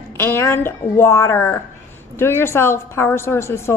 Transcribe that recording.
And water. Do it yourself. Power source is so.